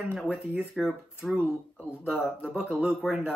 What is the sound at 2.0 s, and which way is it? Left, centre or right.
Speech, right.